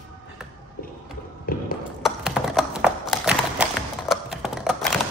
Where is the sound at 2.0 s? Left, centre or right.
Centre.